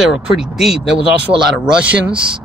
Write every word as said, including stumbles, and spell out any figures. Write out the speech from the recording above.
They were pretty deep. There was also a lot of Russians.